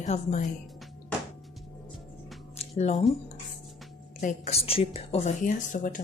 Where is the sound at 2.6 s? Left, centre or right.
Left.